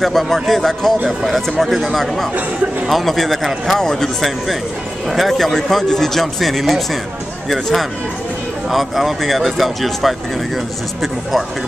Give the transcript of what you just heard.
About Marquez, I called that fight. I said Marquez gonna knock him out. I don't know if he has that kind of power to do the same thing. Pacquiao, when he punches, he jumps in, he leaps in. You got to time him. I don't think that's Algiers fight. They're gonna just pick him apart, pick him.